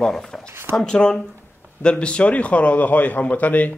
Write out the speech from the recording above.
رفته است. همچنان در بسیاری خانواده های هموطن.